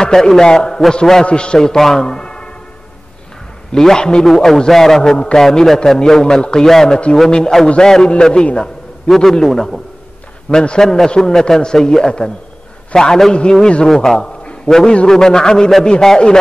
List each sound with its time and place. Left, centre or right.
0.0 s a man's voice: centre
3.7 s a man's voice: centre
10.5 s a man's voice: centre
10.8 s a man's voice: centre
13.8 s a man's voice: centre